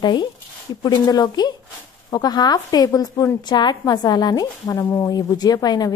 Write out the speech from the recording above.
ఇప్పుడు ఇందులోకి ఒక half table spoon chat మసాలాని మనము ఈ భుజియా పైన.